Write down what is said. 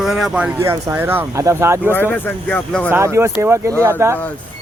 ना पालखी यार साईराम. आता 6 दिवस संख्या आपल्या 6 दिवस सेवा केली आता. बस.